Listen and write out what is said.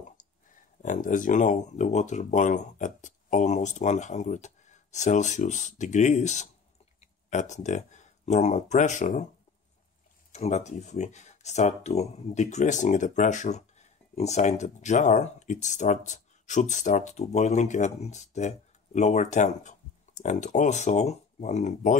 And as you know, the water boils at almost 100 Celsius degrees at the normal pressure. But if we start to decreasing the pressure inside the jar, it should start to boiling at the lower temp. And also, when